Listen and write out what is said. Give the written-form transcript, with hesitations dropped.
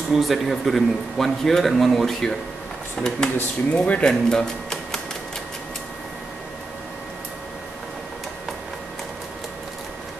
Screws that you have to remove, one here and one over here. So let me just remove it and